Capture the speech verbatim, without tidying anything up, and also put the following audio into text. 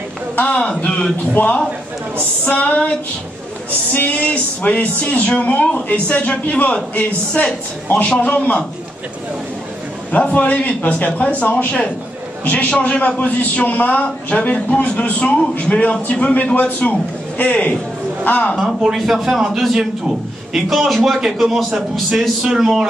un, deux, trois, cinq, six, vous voyez, six, je m'ouvre, et sept, je pivote, et sept, en changeant de main. Là, faut aller vite, parce qu'après, ça enchaîne. J'ai changé ma position de main, j'avais le pouce dessous, je mets un petit peu mes doigts dessous. Et un, hein, pour lui faire faire un deuxième tour. Et quand je vois qu'elle commence à pousser, seulement